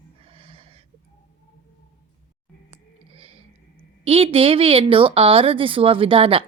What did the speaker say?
ಈ ದೇವಿಯನ್ನು ಆರಾಧಿಸುವ ವಿಧಾನ.